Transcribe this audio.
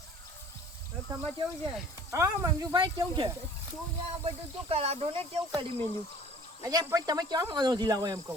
તમે કેવું છે? હા મંજુભાઈ, કેવું છે? તું આ બધું શું કરાતો ને કેવું કરી મેલ્યું? અલ્યા, પણ તમે કેવા માનો લાવો એમ કહું.